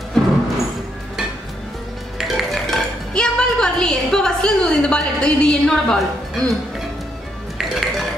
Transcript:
என் பாலுக்கு வரலையே. இப்போ ஃபர்ஸ்ட்ல இருந்து இந்த பால் எடுத்து, இது என்னோட பால்.